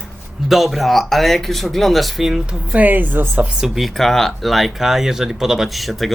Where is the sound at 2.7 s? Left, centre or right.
Right.